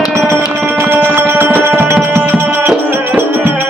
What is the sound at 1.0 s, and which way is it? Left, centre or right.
Music, right.